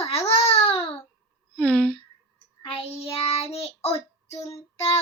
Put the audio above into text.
అగో. అయ్యాని వచ్చుంటా.